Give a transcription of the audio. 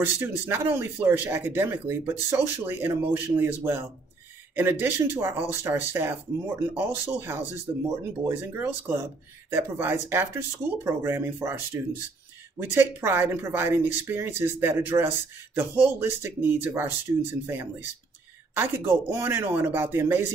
Where students not only flourish academically, but socially and emotionally as well. In addition to our all-star staff, Morton also houses the Morton Boys and Girls Club that provides after-school programming for our students. We take pride in providing experiences that address the holistic needs of our students and families. I could go on and on about the amazing